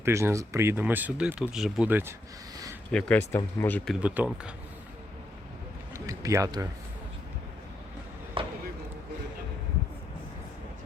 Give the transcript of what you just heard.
Тижня приїдемо сюди, тут вже буде якась там, може, підбетонка під п'ятою.